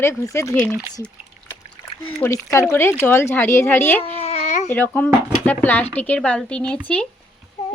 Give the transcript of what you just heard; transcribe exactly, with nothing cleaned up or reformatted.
ঘষে ধুয়ে নিচ্ছি পরিষ্কার করে, জল ঝাড়িয়ে ঝাড়িয়ে। এরকম একটা প্লাস্টিকের বালতি নিয়েছি।